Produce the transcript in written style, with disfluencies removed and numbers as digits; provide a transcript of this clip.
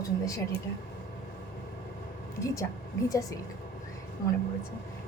পছন্দের শাড়িটা ঘিচা, ঘিচা সিল্ক মনে পড়েছে।